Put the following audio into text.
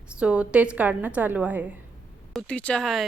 So तेच काढणं चालू आहे. गवती चहा आहे.